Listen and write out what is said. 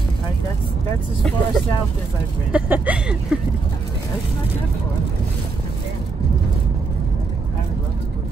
That's as far south as I've been. That's not that far. I would love to go.